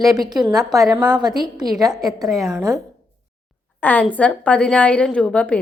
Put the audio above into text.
ലഭിക്കുന്ന പരമാവധി പിഴ എത്രയാണ്? ആൻസർ 10,000 രൂപ പിഴ.